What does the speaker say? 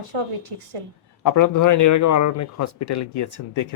সবই ঠিক ছিল। আপনারা তো ধরেন এর আগে আরো অনেক হসপিটালে গিয়েছেন, দেখে।